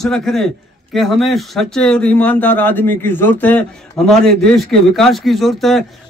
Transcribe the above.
रख रहे हैं कि हमें सच्चे और ईमानदार आदमी की जरूरत है, हमारे देश के विकास की जरूरत है।